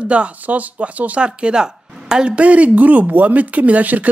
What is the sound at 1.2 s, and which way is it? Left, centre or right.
Speech, right.